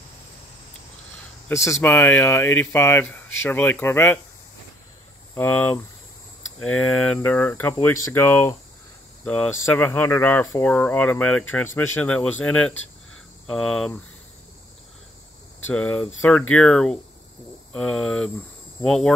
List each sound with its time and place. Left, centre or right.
1.5 s speech: centre
5.3 s speech: centre
15.6 s speech: centre